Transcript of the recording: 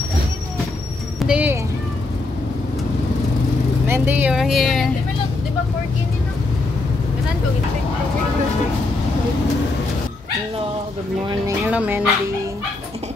Mandy. Mandy, you're here. Di ba pork ini no? Ganan ko. Hello, good morning. Hello, Mandy.